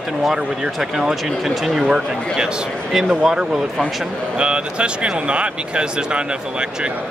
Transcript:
In water with your technology and continue working? Yes. In the water, will it function? The touchscreen will not, because there's not enough electric.